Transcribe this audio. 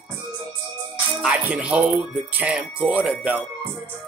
I can hold the camcorder though.